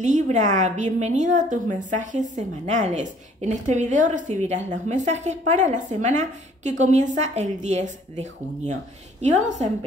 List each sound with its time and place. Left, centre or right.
0.0 s a woman's voice: right